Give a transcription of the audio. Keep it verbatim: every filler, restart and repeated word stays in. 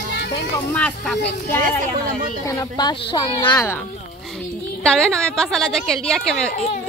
Vengo más cafeteada, ya no Que no pasa nada. Tal vez no me pasa la de aquel día que me...